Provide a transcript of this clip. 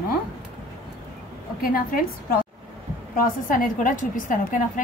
ఓకేనా friends, process అనేది కూడా చూపిస్తాను. ఓకేనా ఫ్రెండ్స్.